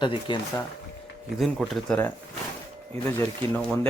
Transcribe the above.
ಅದಕ್ಕೆ ಅಂತ ಇದನ್ನು ಕೊಟ್ಟಿರ್ತಾರೆ. ಇದು ಜರ್ಕಿನ್ನು ಒಂದೇ.